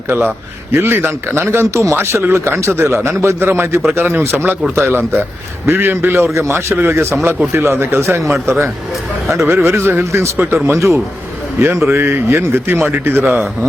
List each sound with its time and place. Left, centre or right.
0.1 s a man's voice: right
4.2 s a man's voice: right